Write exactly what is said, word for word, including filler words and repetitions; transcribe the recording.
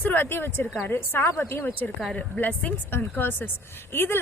ஆசீர்வாதத்தையும் வச்சிருக்காரு, சாபத்தையும் வச்சிருக்காரு. Blessings and curses. இதில்.